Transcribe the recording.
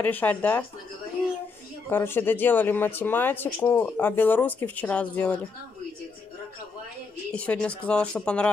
Решать, да? Короче, доделали математику, а белорусский вчера сделали. И сегодня сказала, что понравилось.